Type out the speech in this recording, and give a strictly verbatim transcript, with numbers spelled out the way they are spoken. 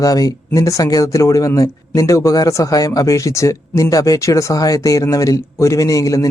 മാതാവേ, നിന്റെ സങ്കേതത്തിൽ ഓടിവന്ന് നിന്റെ ഉപകാര സഹായം അപേക്ഷിച്ച് നിന്റെ അപേക്ഷയുടെ സഹായത്തെ ഇരുന്നവരിൽ ഒരുവനെയെങ്കിലും.